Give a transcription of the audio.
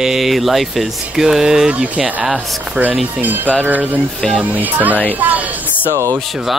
Life is good. You can't ask for anything better than family tonight. So, Shivaan